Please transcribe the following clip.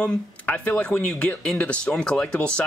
them. I feel like when you get into the Storm Collectibles side,